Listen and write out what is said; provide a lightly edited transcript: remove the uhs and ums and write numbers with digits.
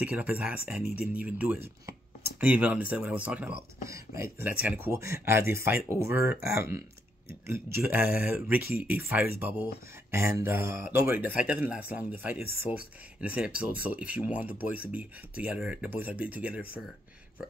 Stick it up his ass, and he didn't even do it. He didn't even understand what I was talking about, right? So that's kind of cool. They fight over. Ricky, he fires Bubble, and don't worry, the fight doesn't last long. The fight is solved in the same episode, so if you want the boys to be together, the boys are be together for.